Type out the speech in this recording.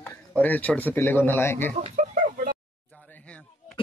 और ये छोटे से पिल्ले को नहलाएंगे। जा रहे हैं।